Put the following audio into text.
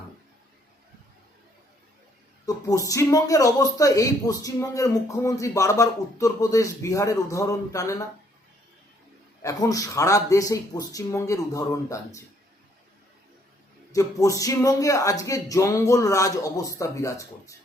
তো পশ্চিমবঙ্গের অবস্থা, এই পশ্চিমবঙ্গের মুখ্যমন্ত্রী বারবার উত্তরপ্রদেশ, বিহারের উদাহরণ টানে না, এখন সারা দেশ এই পশ্চিমবঙ্গের উদাহরণ টানছে যে পশ্চিমবঙ্গে আজকে জঙ্গল রাজ অবস্থা বিরাজ করছে।